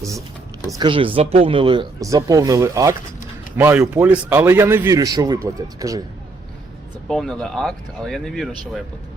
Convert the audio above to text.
Скажи, заповнили акт, маю поліс, але я не вірю, що виплатять. Кажи. Заповнили акт, але я не вірю, що виплатять.